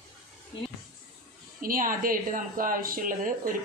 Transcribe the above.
ഇനി ആദ്യമായിട്ട് നമുക്ക് ആവശ്യമുള്ളത് ഒരു